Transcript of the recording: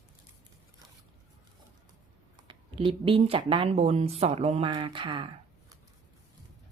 ริบบิ้นจากด้านบนสอดลงมาค่ะ